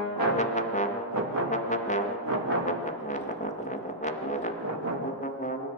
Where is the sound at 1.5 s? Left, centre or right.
Centre.